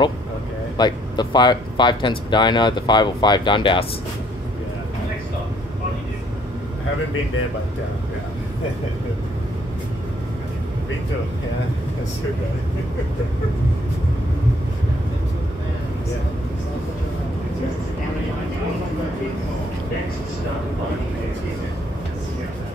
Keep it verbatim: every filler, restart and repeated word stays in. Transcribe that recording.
Okay. Like the five five ten Spadina, the five oh five Dundas. Yeah. Next stop, Bonnyview. I haven't been there, but uh, yeah. Been to, yeah. That's good. Yeah. Next stop, Bonnyview.